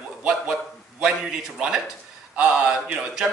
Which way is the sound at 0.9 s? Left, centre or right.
Centre.